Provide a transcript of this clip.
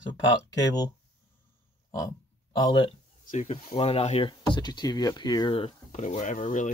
So power cable, outlet, so you could run it out here, set your TV up here, or put it wherever really.